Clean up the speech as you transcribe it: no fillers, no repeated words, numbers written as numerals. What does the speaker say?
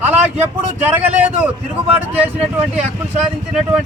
అలా ఎప్పుడు జరగలేదు. తిరుగుబాటు చేసినటువంటి, హక్కులు సాధించినటువంటి.